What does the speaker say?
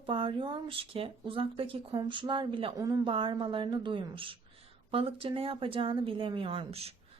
Bağırıyormuş ki uzaktaki komşular bile onun bağırmalarını duymuş. Balıkçı ne yapacağını bilemiyormuş.